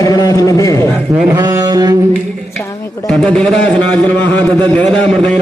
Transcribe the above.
சாமி கூட. தத்த தேவதாசனாஜ நமஹ. தத்த தேவதாமர்தய.